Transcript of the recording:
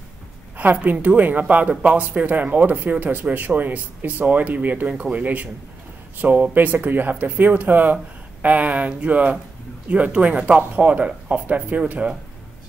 Have been doing about the box filter and all the filters we're showing is already we are doing correlation. So basically you have the filter and you're doing a dot product of that filter.